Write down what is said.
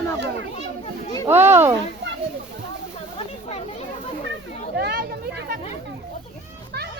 ও।